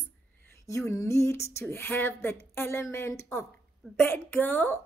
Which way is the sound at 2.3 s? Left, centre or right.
Left.